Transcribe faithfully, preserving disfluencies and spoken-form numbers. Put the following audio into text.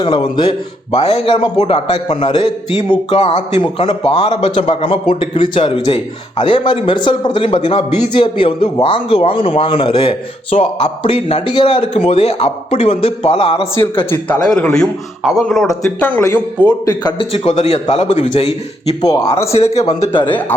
வந்து பயங்கரமாக போட்டு அட்டாக் பண்ணாரு. திமுக அதிமுகன்னு பாரபட்சம் பார்க்காம போட்டு கிழிச்சார் விஜய். அதே மாதிரி மெர்சல் படத்துலையும் பார்த்தீங்கன்னா பிஜேபியை வந்து வாங்கு வாங்குன்னு வாங்கினாரு. ஸோ அப்படி நடிகராக இருக்கும்போதே அப்படி வந்து பல அரசியல் கட்சி தலைவர்களையும் அவங்களோட திட்டங்களையும் போட்டு கடிச்சு கொதறிய தளபதி விஜய் இப்போ அரசியலுக்கே வந்துட்டாரு.